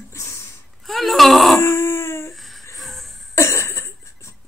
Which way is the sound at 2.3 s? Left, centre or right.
Centre.